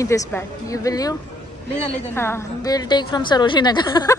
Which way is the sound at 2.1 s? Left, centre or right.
Centre.